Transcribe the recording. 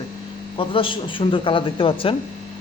কতটা সুন্দর কালার দেখতে পাচ্ছেন।